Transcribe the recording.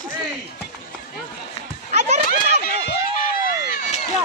Ajar.